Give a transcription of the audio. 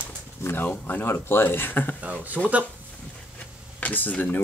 No, I know how to play. Oh, so what the? This is the new.